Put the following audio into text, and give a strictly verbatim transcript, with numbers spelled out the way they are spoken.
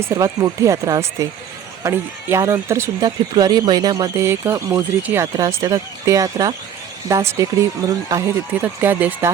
सर्वात मोठी यात्रा असते. आणि यानंतरसुद्धा फेब्रुवारी महिन्यामध्ये एक मोझरीची यात्रा असते. तर ते यात्रा दास टेकडी म्हणून आहे तिथे, तर त्या देश.